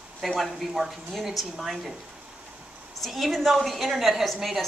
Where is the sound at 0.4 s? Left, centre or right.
Centre.